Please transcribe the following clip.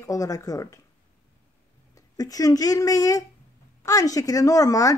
Olarak ördüm. Üçüncü ilmeği aynı şekilde normal.